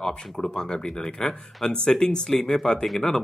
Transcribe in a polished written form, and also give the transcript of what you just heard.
Option கொடுப்பாங்க அப்படின்னு நினைக்கிறேன். அண்ட் செட்டிங்ஸ்லையுமே பார்த்தீங்கன்னா நம்ம